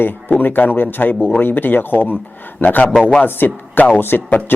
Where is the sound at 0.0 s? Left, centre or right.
Left.